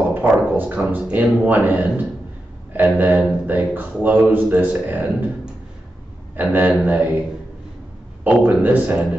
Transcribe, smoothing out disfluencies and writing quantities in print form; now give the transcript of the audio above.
The particles comes in one end, and then they close this end, and then they open this end.